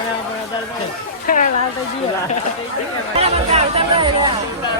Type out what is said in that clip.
લાલ થઈ ગયું.